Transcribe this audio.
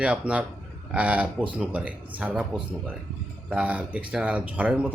আপনার প্রশ্ন করে, স্যাররা প্রশ্ন করে। তা এক্সটার্নাল ঝড়ের মতো।